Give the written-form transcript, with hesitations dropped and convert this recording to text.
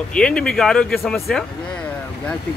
ఏంటి మీకు ఆరోగ్య సమస్య? అదే గ్యాస్ట్రిక్.